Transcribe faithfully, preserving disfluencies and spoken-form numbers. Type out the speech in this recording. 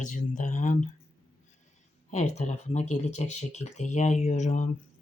Harcından her tarafına gelecek şekilde yayıyorum.